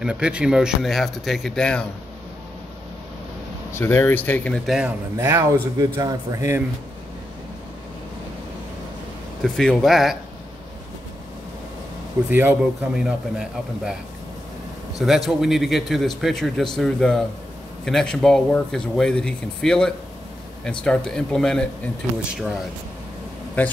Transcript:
In a pitching motion, they have to take it down. So there he's taking it down. And now is a good time for him to feel that with the elbow coming up and up and back. So that's what we need to get to this pitcher, just through the connection ball work as a way that he can feel it and start to implement it into his stride. Thanks.